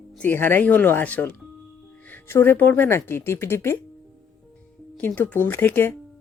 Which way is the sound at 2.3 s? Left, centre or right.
Left.